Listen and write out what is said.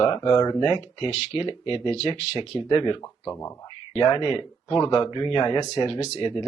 Örnek teşkil edecek şekilde bir kutlama var. Yani burada dünyaya servis edilen